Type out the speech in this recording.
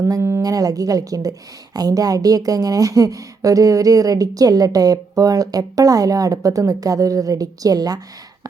ഇങ്ങനെ ഇളകി കളിക്കുന്നുണ്ട്. അതിന്റെ അടിയൊക്കെ ഇങ്ങനെ ഒരു റെഡിക്കല്ല കേട്ടോ. എപ്പോഴായാലും അടുപ്പത്ത് നിൽക്കുക, അതൊരു റെഡിക്കല്ല.